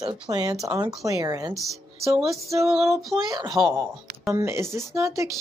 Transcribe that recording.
Of plants on clearance. So let's do a little plant haul. Is this not the